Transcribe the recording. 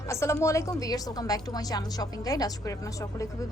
আসসালামু আলাইকুম viewers, welcome back to my channel Shopping Guide. আশা করি আপনারা সকলে খুবই